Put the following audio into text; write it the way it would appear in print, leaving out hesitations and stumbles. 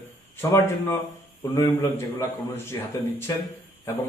সবার জন্য উন্নয়নমূলক যেগুলো কর্মসূচি হাতে নিচ্ছেন এবং।